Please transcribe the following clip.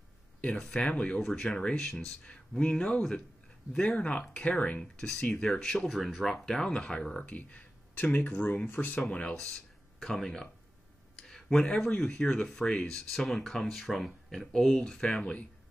In a family over generations, we know that they're not caring to see their children drop down the hierarchy to make room for someone else coming up. Whenever you hear the phrase, someone comes from an old family,